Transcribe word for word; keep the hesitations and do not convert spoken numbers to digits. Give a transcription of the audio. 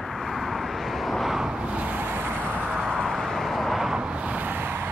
(no speech)